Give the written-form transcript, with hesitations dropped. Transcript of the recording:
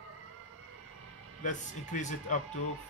Let's increase it up to